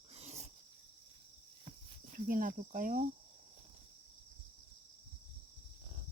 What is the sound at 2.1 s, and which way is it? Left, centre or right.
Cricket, right.